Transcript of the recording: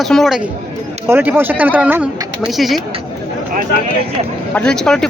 समोर की क्वालिटी पाहू शकता मित्रांनो म्हैशीची. अडलची क्वालिटी.